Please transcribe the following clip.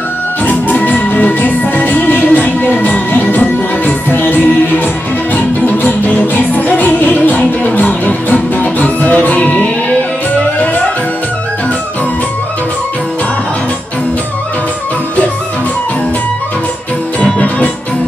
त्यसरी लगाइदेऊ माया हुन्न त्यसरी, त्यसरी लगाइदेऊ माया हुन्न त्यसरी।